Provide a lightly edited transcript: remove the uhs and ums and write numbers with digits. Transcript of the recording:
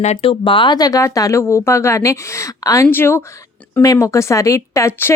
అన్నట్టు బాధగా తల ఊపగానే అంజు మేము ఒకసారి టచ్.